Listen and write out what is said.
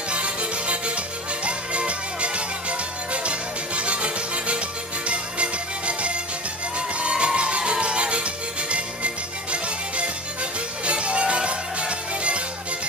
(no speech)